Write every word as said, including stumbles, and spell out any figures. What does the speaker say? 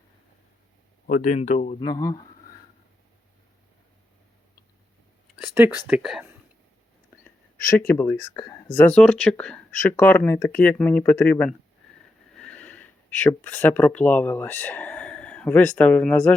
Один до одного. Стик в стик. Шик і блиск. Зазорчик шикарний, такий, як мені потрібен, щоб все проплавилось. Виставив на.